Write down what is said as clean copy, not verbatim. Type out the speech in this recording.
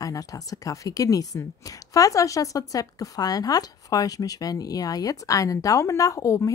einer Tasse Kaffee genießen. Falls euch das Rezept gefallen hat, freue ich mich, wenn ihr jetzt einen Daumen nach oben